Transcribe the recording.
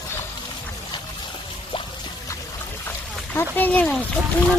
하필이면.